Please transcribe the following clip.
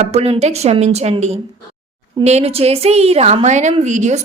తప్పులుంటే క్షమించండి. నేను చేసే ఈ రామాయణం వీడియోస్.